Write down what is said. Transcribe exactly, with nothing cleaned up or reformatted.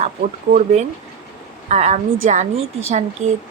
Support করবেন। আর আমি জানি তিশানকে।